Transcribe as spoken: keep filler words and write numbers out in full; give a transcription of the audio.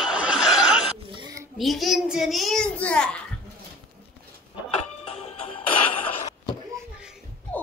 逃げんじゃねえぞ。